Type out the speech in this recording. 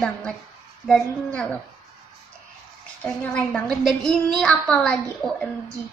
Banget dagingnya loh, teksturnya lain banget. Dan ini apalagi OMG.